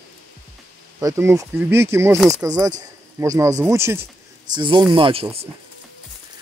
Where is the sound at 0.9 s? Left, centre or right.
Centre.